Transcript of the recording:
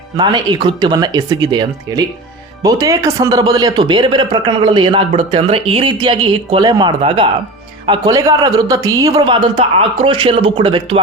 ನಾನೇ ಈ ಕೃತ್ಯವನ್ನ ಎಸಗಿದೆ ಅಂತ ಹೇಳಿ. ಬಹುತೇಕ ಸಂದರ್ಭದಲ್ಲಿ ಅಥವಾ ಬೇರೆ ಬೇರೆ ಪ್ರಕರಣಗಳಲ್ಲಿ ಏನಾಗ್ಬಿಡುತ್ತೆ ಅಂದ್ರೆ, ಈ ರೀತಿಯಾಗಿ ಕೊಲೆ ಮಾಡಿದಾಗ ಆ ಕೊಲೆಗಾರರ ವಿರುದ್ಧ ತೀವ್ರವಾದಂಥ ಆಕ್ರೋಶ ಎಲ್ಲವೂ ಕೂಡ ವ್ಯಕ್ತವಾಗ್ತಾ.